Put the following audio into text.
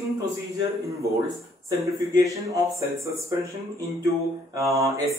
Procedure involves centrifugation of cell suspension into a